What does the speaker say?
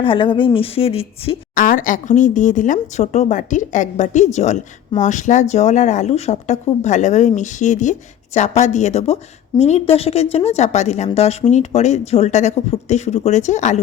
ভালোভাবে মিশিয়ে দিচ্ছি। আর এখনই দিয়ে দিলাম ছোট বাটির এক বাটি জল। মশলা, জল আর আলু সবটা খুব ভালোভাবে মিশিয়ে দিয়ে চাপা দিয়ে দেবো। মিনিট 10-এর জন্য চাপা দিলাম। 10 মিনিট পরে ঝোলটা দেখো ফুটতে শুরু করেছে। আলু।